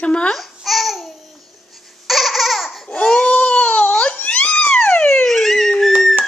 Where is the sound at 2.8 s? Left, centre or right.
Centre.